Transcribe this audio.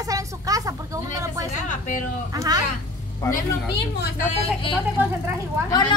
Hacer en su casa porque uno no lo puede hacer. Pero, o sea, no es lo mismo. No te concentras igual. Por lo